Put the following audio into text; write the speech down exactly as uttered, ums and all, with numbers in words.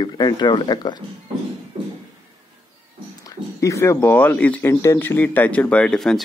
And travel across. If a ball is intentionally touched by a defensive